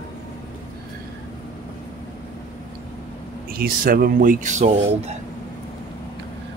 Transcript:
He's 7 weeks old.